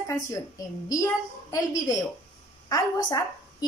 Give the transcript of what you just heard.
Canción, envían el video al WhatsApp.